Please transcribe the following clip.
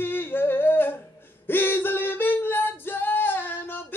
Yeah. He's a living legend of